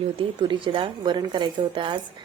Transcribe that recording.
होती तुरीची डाळ, वरण करायचं होतं आज.